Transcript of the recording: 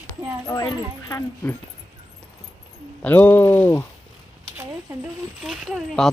Ôi lử khăn. Alo.